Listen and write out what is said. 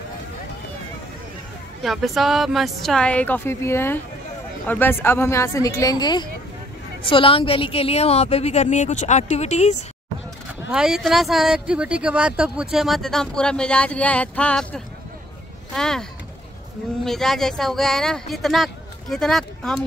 यहाँ पे सब मस्त चाय कॉफ़ी पी रहे हैं और बस अब हम यहाँ से निकलेंगे सोलांग वैली के लिए। वहाँ पे भी करनी है कुछ एक्टिविटीज़। भाई इतना सारा एक्टिविटी के बाद तो पूछे मत, एकदम पूरा मिजाज गया है थक। हाँ, मिजाज ऐसा हो गया है ना, कितना कितना हम।